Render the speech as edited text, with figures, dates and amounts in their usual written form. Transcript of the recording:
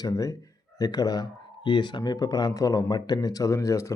ఇక్కడ ఈ సమీప ప్రాంతంలో మట్టిని చదును చేస్తున్నారు.